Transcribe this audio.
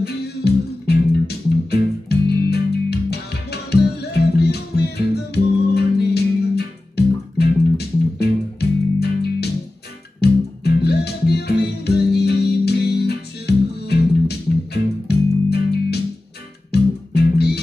You. I wanna love you in the morning, love you in the evening too.